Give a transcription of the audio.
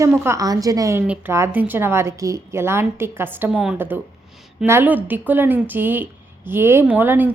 పంచముఖ ఆంజనేయుణ్ణి ప్రార్థించిన వారికి ఎలాంటి కష్టము ఉండదు. నలు దిక్కుల నుంచి ఏ మూల నుంచి.